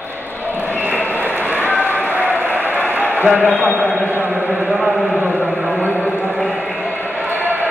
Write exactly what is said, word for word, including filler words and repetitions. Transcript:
Cea de-a patra greșeală personală, Jordan Samuel.